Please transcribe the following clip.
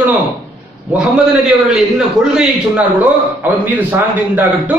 முகமது நபி அவர்கள் என்ன கொள்கையை சொன்னார்களோ அவர் மீது சாந்தி உண்டாகட்டும்.